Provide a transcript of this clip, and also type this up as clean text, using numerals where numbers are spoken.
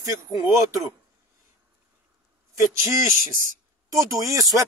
Fica com outro. Fetiches. Tudo isso é